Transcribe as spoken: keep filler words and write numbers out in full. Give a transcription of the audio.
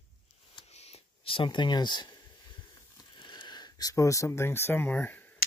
Something has exposed something somewhere.